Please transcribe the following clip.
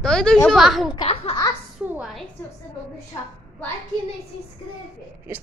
Tô indo Eu vou arrancar a sua, hein? Se você não deixar like nem se inscrever.